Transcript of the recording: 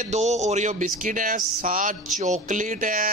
दो Oreo biscuit हैं, सात चॉकलेट है।